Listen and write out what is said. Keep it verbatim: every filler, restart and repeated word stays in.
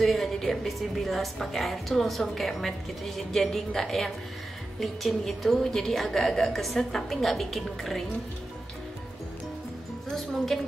Ya, jadi habis dibilas pakai air tuh langsung kayak matte gitu, jadi nggak yang licin gitu, jadi agak-agak keset tapi nggak bikin kering. Terus mungkin.